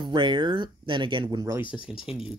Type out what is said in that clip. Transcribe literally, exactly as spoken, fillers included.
Rare, then again, when Relly's discontinued.